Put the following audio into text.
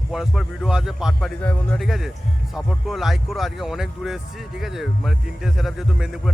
পরস্পর ভিডিও আছে part part হিসাবে বন্ধুরা, ঠিক আছে? সাপোর্ট করো, লাইক করো। আজকে অনেক দূরে এসেছি, ঠিক আছে? মানে তিনটে সেট যেহেতু মেদিনীপুরে।